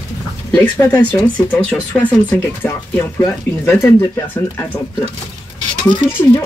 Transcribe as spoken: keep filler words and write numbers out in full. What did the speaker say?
L'exploitation s'étend sur soixante-cinq hectares et emploie une vingtaine de personnes à temps plein. Nous cultivions.